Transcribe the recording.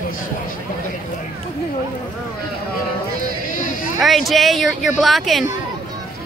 All right, Jay, you're blocking.